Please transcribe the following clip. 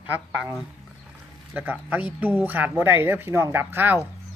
ผักปัง แล้วก็ผักอีตูขาดบ่ได้เด้อพี่น้องดับข้าว